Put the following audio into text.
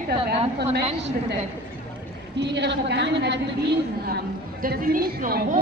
Werden von Menschen besetzt, die in ihrer Vergangenheit bewiesen haben, dass sie nicht nur